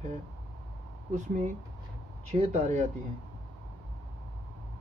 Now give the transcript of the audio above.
है, उसमें 6 तारें आती हैं।